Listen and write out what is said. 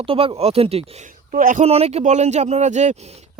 শতভাগ অথেন্টিক। তো এখন অনেকে বলেন যে আপনারা যে